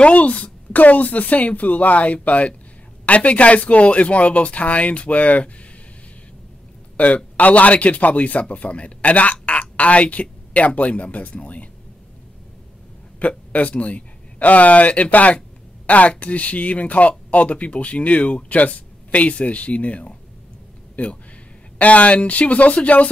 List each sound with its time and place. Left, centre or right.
0.0 s speech: left
7.0 s a man's voice: left
13.5 s speech: left